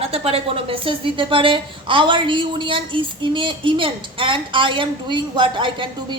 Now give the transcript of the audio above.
জানাতে পারে, কোনো মেসেজ দিতে পারে। Our reunion is imminent and I am doing what I can to be.